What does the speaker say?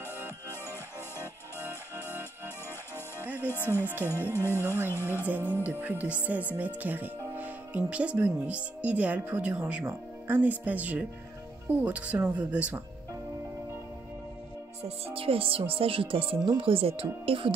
Avec son escalier menant à une mezzanine de plus de 16 mètres carrés. Une pièce bonus idéale pour du rangement, un espace jeu ou autre selon vos besoins. Sa situation s'ajoute à ses nombreux atouts et vous